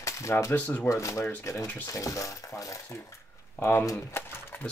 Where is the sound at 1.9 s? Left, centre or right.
Left.